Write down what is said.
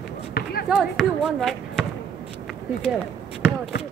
So it's 2-1, right? 2-2. Oh, 2.